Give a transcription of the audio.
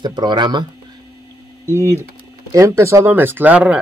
Este programa y he empezado a mezclar.